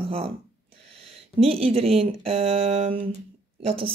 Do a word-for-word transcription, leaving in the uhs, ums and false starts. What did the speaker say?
Gaan. Niet iedereen, um, laat ons.